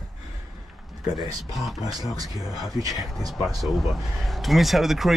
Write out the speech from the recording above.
Look at this, park bus locks here. Have you checked this bus over? Do you want me to tell you the crazy?